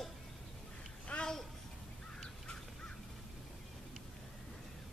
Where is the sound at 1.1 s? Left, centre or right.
Left.